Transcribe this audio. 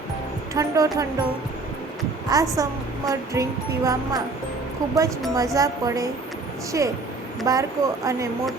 ઠંડો ઠંડો આ સમર ડ્રિંક પીવામાં ખૂબ જ મજા પડે છે બાળકો અને મોટા.